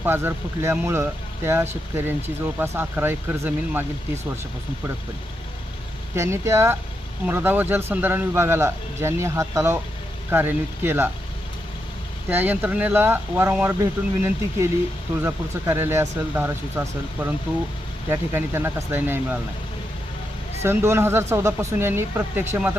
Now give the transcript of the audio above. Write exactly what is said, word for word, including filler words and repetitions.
पाझर फुटल्यामुळं त्या शेतकऱ्यांची जवळपास अकरा एकर जमीन मागील तीस वर्षापासून पडक पडली. त्यांनी त्या मृदा व जलसंधारण विभागाला, ज्यांनी हा तलाव कार्यान्वित केला, त्या यंत्रणेला वारंवार भेटून विनंती केली. तुळजापूरचं कार्यालय असेल, धाराशिवचं असेल, परंतु त्या ठिकाणी त्यांना कसलाही न्याय मिळाला नाही. सन दोन हजार चौदापासून यांनी प्रत्यक्ष मात्र.